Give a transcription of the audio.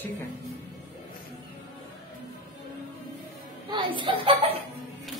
ठीक है।